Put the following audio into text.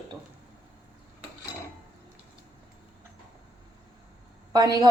पाणी.